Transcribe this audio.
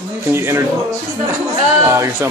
Can you introduce yourself?